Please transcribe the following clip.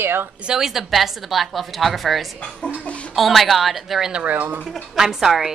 Zoe's the best of the Blackwell photographers. Oh my God, they're in the room. I'm sorry.